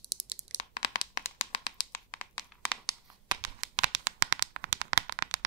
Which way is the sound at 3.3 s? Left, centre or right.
Right.